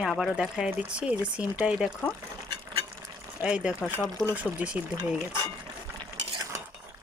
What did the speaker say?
আবারও দেখাই দিচ্ছি, এই যে সিমটাই দেখো, এই দেখো সবগুলো সবজি সিদ্ধ হয়ে গেছে।